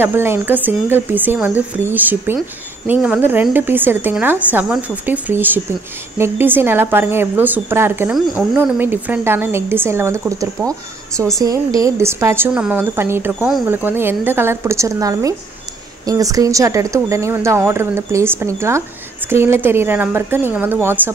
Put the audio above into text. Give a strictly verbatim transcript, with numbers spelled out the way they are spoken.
Double நைனுக்கு single பீஸே வந்து free shipping. நீங்கள் வந்து ரெண்டு பீஸ் எடுத்தீங்கன்னா seven fifty free shipping. Neck design எல்லாம் பாருங்கள் எவ்வளோ சூப்பராக இருக்குன்னு. ஒன்று ஒன்றுமே டிஃப்ரெண்ட்டான நெக் டிசைனில் வந்து கொடுத்துருப்போம். So same day டிஸ்பேட்சும் நம்ம வந்து பண்ணிகிட்ருக்கோம். உங்களுக்கு வந்து எந்த கலர் பிடிச்சிருந்தாலுமே நீங்கள் ஸ்க்ரீன்ஷாட் எடுத்து உடனே வந்து ஆர்டர் வந்து ப்ளேஸ் பண்ணிக்கலாம். ஸ்க்ரீனில் தெரிகிற நம்பருக்கு நீங்கள் வந்து வாட்ஸ்அப்.